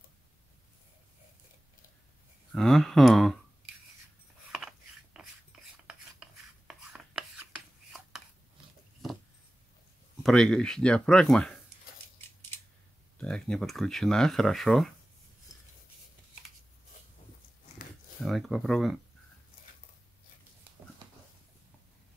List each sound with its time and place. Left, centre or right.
2.5 s speech: centre
4.6 s a sound: centre
10.2 s speech: centre
13.2 s speech: centre
17.8 s a sound: left
18.2 s speech: centre